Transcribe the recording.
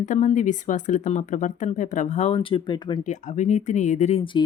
ఎంతమంది విశ్వాసులు తమ ప్రవర్తనపై ప్రభావం చూపేటువంటి అవినీతిని ఎదిరించి.